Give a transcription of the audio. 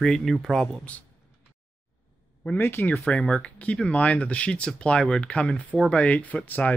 Create new problems. When making your framework, keep in mind that the sheets of plywood come in 4 by 8 foot size.